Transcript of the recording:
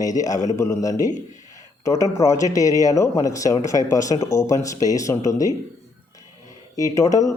అనేది అవైలబుల్ ఉందండి. Total project ఏరియాలో మనకు 75% ఓపెన్ స్పేస్ ఉంటుంది. ఈ టోటల్